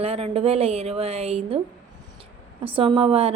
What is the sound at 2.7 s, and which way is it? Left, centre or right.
Speech, centre.